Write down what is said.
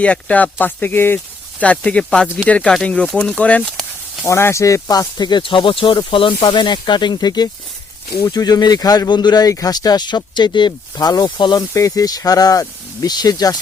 একটা 4 থেকে 5 গিটের কাটিং রোপণ করেন, অনায়াসে 5 থেকে 6 বছর ফলন পাবেন এক কাটিং থেকে। উঁচু জমির ঘাস বন্ধুরা, এই ঘাসটা সবচাইতে ভালো ফলন পেয়েছে সারা বিশ্বের।